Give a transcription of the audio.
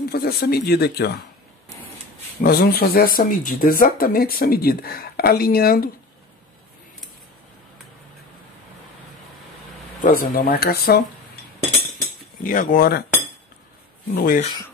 Vamos fazer essa medida aqui, ó. Nós vamos fazer essa medida, exatamente essa medida, alinhando, fazendo a marcação e agora no eixo.